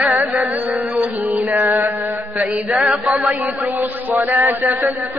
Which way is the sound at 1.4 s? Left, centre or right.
Right.